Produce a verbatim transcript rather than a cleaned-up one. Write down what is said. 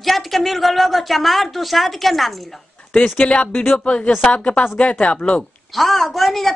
जात के मिल गल एगो चमार, दुसाध के ना मिलल। तो इसके लिए आप बीडीओ साहब के पास गए थे आप लोग? हाँ, गोनी।